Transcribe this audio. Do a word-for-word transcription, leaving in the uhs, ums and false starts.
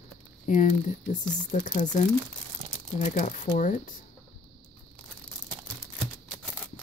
And this is the cousin that I got for it.